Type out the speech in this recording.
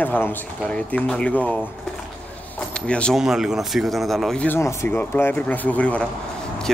Έβγαλα όμως εκεί πέρα γιατί ήμουν λίγο, βιαζόμουν λίγο να φύγω το ένα το άλλο. Όχι βιαζόμουν να φύγω, απλά έπρεπε να φύγω γρήγορα. Και